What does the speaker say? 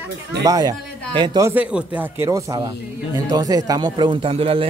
Vaya, entonces usted es asquerosa, va. Entonces estamos preguntándole a la